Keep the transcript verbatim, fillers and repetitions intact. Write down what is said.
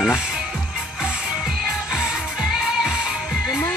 Na. Gamay.